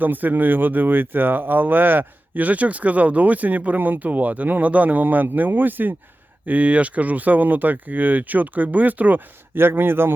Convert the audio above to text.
Там сильно його дивитися, але їжачок сказав до осені поремонтувати. Ну, на даний момент не осінь. І я ж кажу, все воно так чітко і швидко. Як мені там.